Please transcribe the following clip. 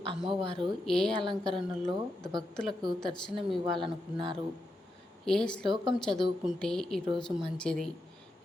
అమ్మవారు ఏ అలంకరణలో భక్తులకు దర్శనం ఇవ్వాలనుకున్నారు? ఏ శ్లోకం చదువుకుంటే ఈరోజు మంచిది?